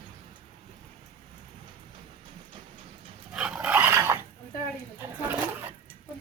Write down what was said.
అంతా అడిగింది తెలుసా?